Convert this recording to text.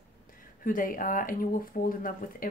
who they are, and you will fall in love with